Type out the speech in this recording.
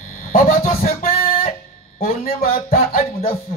Ọba tó ṣe pé òní máa ta ájìmúdá.